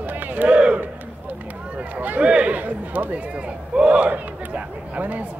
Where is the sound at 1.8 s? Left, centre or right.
Right.